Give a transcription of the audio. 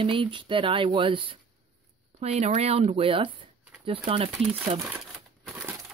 Image that I was playing around with, just on a piece of